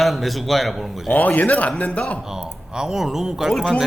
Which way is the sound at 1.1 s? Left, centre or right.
Left.